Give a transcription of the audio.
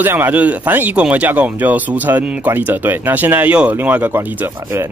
这样吧，就是反正以滚为架构，我们就俗称管理者队。那现在又有另外一个管理者嘛，对不对？